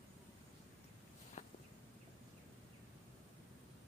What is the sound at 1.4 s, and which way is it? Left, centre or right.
Walk, left.